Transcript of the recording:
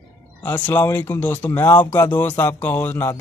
अस्सलाम वालेकुम दोस्तों, मैं आपका दोस्त, आपका होस्ट नादिर।